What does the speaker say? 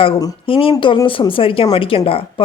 ഇനിയും തുറന്ന് സംസാരിക്കാൻ മടിക്കണ്ട.